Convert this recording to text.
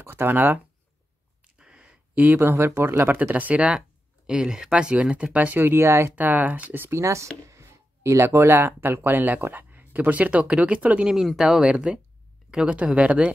Costaba nada. Y podemos ver por la parte trasera el espacio. En este espacio iría estas espinas y la cola tal cual en la cola. Que por cierto, creo que esto lo tiene pintado verde. Creo que esto es verde.